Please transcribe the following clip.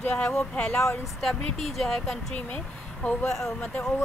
जो है वो फैला और इंस्टेबिलिटी जो है कंट्री में ओवर मतलब।